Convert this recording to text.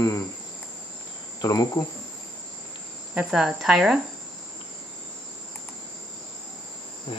Tolomuku. That's a Tyra.